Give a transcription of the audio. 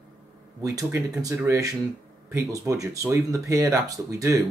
We took into consideration people's budgets. So even the paid apps that we do,